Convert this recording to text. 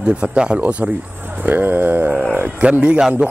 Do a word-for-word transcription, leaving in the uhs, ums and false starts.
عبد الفتاح القصري آه، كان بيجي عند.